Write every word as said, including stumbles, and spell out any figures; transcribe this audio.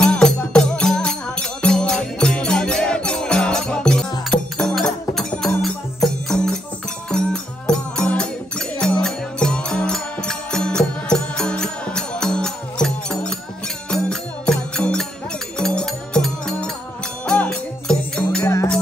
బంధువుల.